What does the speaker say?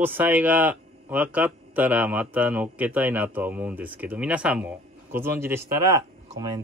細が分かったらまた乗っけたいなとは思うんですけど、皆さんもご存知でしたらコメン